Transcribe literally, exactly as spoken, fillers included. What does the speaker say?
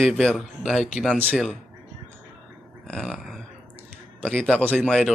Dahil kinancel. Ayan. Pakita ko sa inyo, mga idol.